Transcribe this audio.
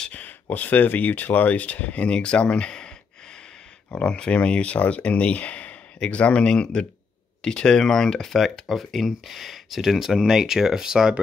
Was further utilised in the examining the determined effect of incidence and nature of cyber.